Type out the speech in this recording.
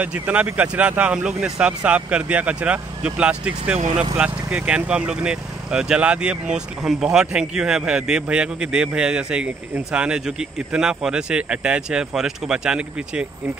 जितना भी कचरा था हम लोग ने सब साफ कर दिया। कचरा जो प्लास्टिक्स थे वो प्लास्टिक के कैन को हम लोग ने जला दिए। मोस्टली हम बहुत thank you हैं देव भैया को कि देव भैया जैसे एक इंसान है जो कि इतना फॉरेस्ट से अटैच है, फॉरेस्ट को बचाने के पीछे।